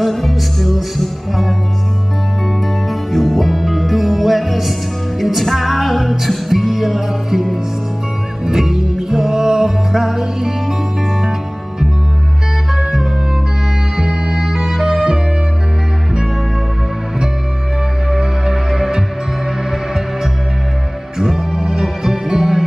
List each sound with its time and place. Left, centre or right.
0.0 s music: centre
8.5 s music: centre
12.7 s music: centre
18.1 s music: centre
21.2 s music: centre